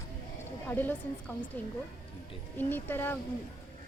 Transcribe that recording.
Adolescence counselling, ಇನ್ನಿತರ.